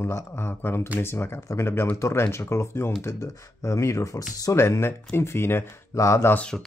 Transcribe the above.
La 41esima carta. Quindi abbiamo il Torrential, Call of the Haunted, Mirror Force, Solenne e infine la Dust Shot.